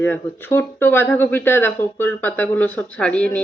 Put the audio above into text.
দেখো ছোট্ট বাঁধাকপিটা, দেখো উপরের পাতাগুলো সব ছাড়িয়ে নিয়ে।